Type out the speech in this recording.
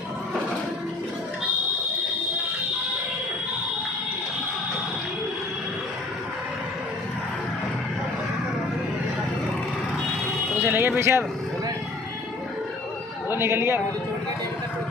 तो चले गए पीछे, अब वो तो निकल गया।